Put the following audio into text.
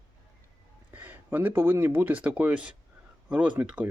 Вони повинні бути з такою розміткою.